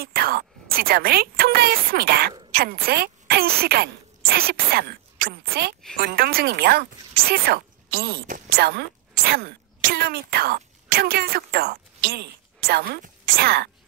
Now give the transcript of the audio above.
지점을 통과했습니다. 현재 1시간 43분째 운동 중이며 시속 2.3km, 평균 속도 1.4.